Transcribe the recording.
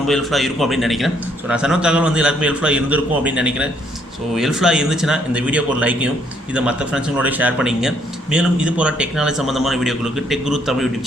ரொம்ப ஹெல்ப்ஃபுல்லாக இருக்கும் அப்படின்னு நினைக்கிறேன். ஸோ நான் சொன்ன தகவல் வந்து எல்லாருக்குமே ஹெல்ப்ஃபுல்லாக இருந்திருக்கும் அப்படின்னு நினைக்கிறேன். ஸோ ஹெல்ப்ஃபுல்லாக இருந்துச்சுன்னா இந்த வீடியோக்கு ஒரு லைக்கையும் இதை மற்ற ஃப்ரெண்ட்ஸுங்களோட ஷேர் பண்ணிங்க. மேலும் இது போல் டெக்னாலஜி சம்மந்தமான வீடியோக்களுக்கு டெக் குரு தமிழ் யூடியூப்.